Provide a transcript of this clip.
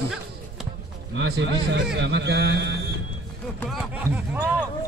Masih bisa selamatkan.